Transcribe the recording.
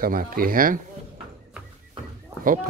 Már pihen. Hopp.